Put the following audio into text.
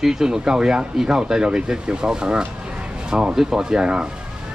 水准有够遐，伊较有才调卖这条狗空啊，吼，这大只的哈。